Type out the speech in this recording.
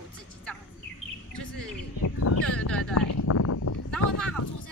自己这样子，就是对对对对。然后它好处是。